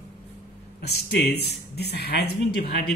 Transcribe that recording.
Stage, this has been divided.